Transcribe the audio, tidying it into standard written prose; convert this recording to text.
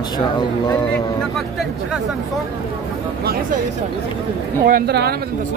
Masya Allah.